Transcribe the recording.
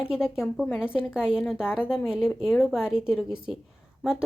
ಒಣಗಿದ ಕೆಂಪು ಮೆಣಸಿನಕಾಯಿಯನ್ನು ದಾರದ ಮೇಲೆ 7 ಬಾರಿ ತಿರುಗಿಸಿ ಮತ್ತು.